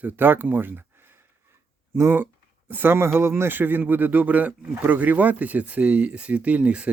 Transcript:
То так можна. Ну, саме головне, що він буде добре прогріватися, цей світильник.